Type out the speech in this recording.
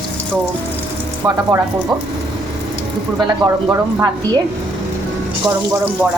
তো কটা বড়া করব দুপুরবেলা, গরম গরম ভাত দিয়ে গরম গরম বড়া।